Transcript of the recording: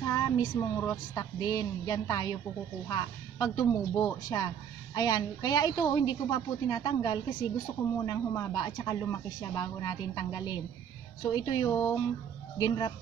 Sa mismong rootstock din. Diyan tayo po kukuha pag tumubo siya. Ayan, kaya ito hindi ko pa po tinatanggal kasi gusto ko munang humaba at saka lumaki siya bago natin tanggalin. So ito yung ginrap.